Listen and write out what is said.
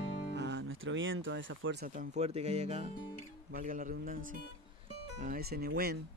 A nuestro viento, a esa fuerza tan fuerte que hay acá, valga la redundancia, a ese Nehuen.